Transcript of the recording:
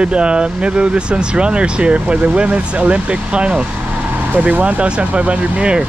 Middle distance runners here for the women's Olympic finals for the 1,500 meter.